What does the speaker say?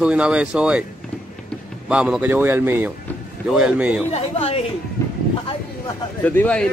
De una vez, eso es. Vámonos, que yo voy al mío. Yo voy al mío. Mira, iba ahí. Ay, mi madre. ¿Se te iba a ir?